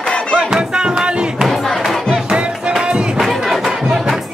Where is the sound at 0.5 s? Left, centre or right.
Right.